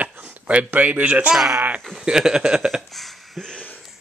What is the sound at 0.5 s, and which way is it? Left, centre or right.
Speech, right.